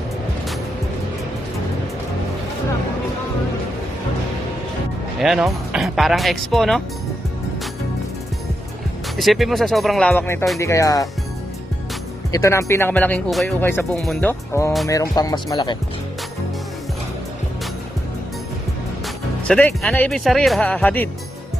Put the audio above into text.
Ayan, no? Parang expo, no? Isipin mo sa sobrang lawak nito, hindi kaya ito na ang pinakamalaking ukay-ukay sa buong mundo o meron pang mas malaki? Sadik, ana ibig sarir hadid.